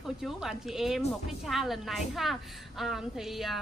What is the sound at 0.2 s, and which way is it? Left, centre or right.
Speech, centre.